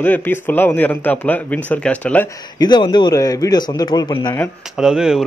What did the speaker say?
பீஸ்ஃபுல்லாக வந்து இறந்துட்டாப்புல வின்சர் கேஸ்டலில். இதை வந்து ஒரு வீடியோஸ் வந்து ட்ரோல் பண்ணாங்க. அதாவது ஒரு